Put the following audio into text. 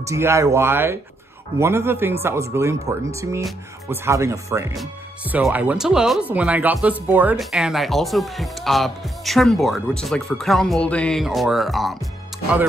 DIY. One of the things that was really important to me was having a frame. So I went to Lowe's when I got this board, and I also picked up trim board, which is like for crown molding or other